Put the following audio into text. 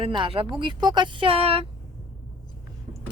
Marynarza. Bugiś, pokaż się!